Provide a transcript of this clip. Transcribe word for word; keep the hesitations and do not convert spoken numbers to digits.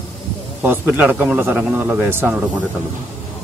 Hospital അടക്കമുള്ള സ്ഥലങ്ങളിൽ നിന്നുള്ള വേസ്റ്റാണ് ഇവിടെ കൊണ്ടു തള്ളുന്നത്.